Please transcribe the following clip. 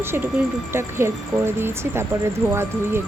সেটুকুনি টুকটাক হেল্প করে দিয়েছি। তারপরে ধোয়া ধুই।